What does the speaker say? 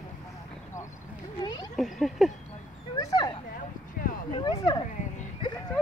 Who is it? Who is it?